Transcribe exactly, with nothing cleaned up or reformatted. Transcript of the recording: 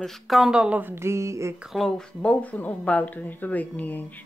Gandalf die ik geloof boven of buiten is, dat weet ik niet eens.